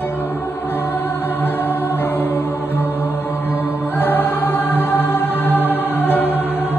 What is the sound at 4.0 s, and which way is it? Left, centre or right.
Music, left.